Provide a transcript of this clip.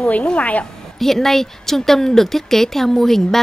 Người nước ngoài ạ. Hiện nay, trung tâm được thiết kế theo mô hình 3.